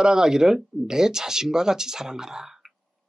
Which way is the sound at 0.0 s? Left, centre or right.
Centre.